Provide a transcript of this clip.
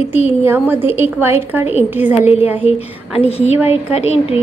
3 यामध्ये एक wild card entry झालेली आहे आणि ही wild card entry.